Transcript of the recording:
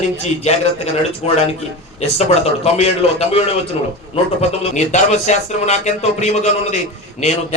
ధ్యానించి జాగ్రత్తగా నడుచుకోవడానికి ఇష్టపడతాడు. 97లో 97 వచనంలో 119, నీ ధర్మశాస్త్రము నాకెంతో ప్రియముగా ఉన్నది, నేను.